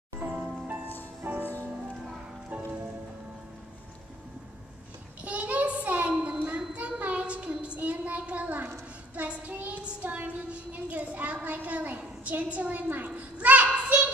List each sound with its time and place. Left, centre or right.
0.2 s music: right
1.2 s music: right
1.7 s music: centre
5.2 s a sound: right
7.0 s child singing: right
9.1 s a sound: right